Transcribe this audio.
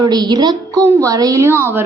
இறக்கும் வரையிலும் அவர்.